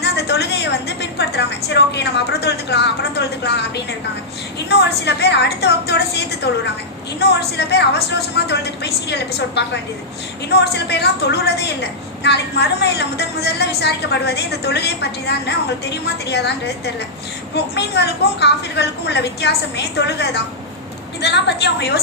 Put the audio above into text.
அந்த தொழுகையை வந்து பின்பற்றுறாங்க. சரி ஓகே, நம்ம அப்புறம் தொழுதுக்கலாம் அப்புறம் தொழுதுக்கலாம் அப்படின்னு இருக்காங்க. இன்னும் ஒரு சில பேர் அடுத்த வக்தோட சேர்த்து தொழுறாங்க. இன்னும் ஒரு சில பேர் அவசர அவசரமாக தொழுதுட்டு போய் சீரியல் எபிசோட் பார்க்க வேண்டியது. இன்னும் ஒரு சில பேர்லாம் தொழுறதே இல்லை. நாளைக்கு மறுமையில் முதன் முதல்ல விசாரிக்கப்படுவதே இந்த தொழுகையை பற்றி தான். அவங்களுக்கு தெரியுமா தெரியாதான்றது தெரியல. முஃமின்களுக்கும் காஃபிர்களுக்கும் உள்ள வித்தியாசமே தொழுகை தான். இதெல்லாம் பற்றி அவங்க.